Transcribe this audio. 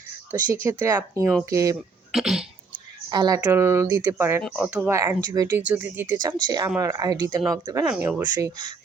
তো সেক্ষেত্রে আপনি ওকে অ্যালাট্রল দিতে পারেন, অথবা অ্যান্টিবায়োটিক যদি দিতে চান সে আমার আইডিতে নক দেবেন, আমি অবশ্যই।